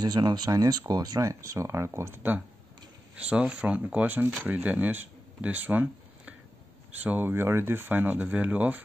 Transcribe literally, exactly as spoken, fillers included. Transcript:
Of sine is cos, right? So r cos theta. So from equation three, that is this one, so we already find out the value of.